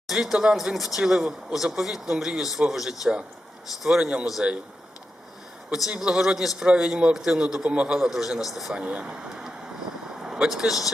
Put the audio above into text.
Свій талант він втілив у заповітну мрію свого життя – створення музею. У цій благородній справі йому активно допомагала дружина Стефанія. Батьки.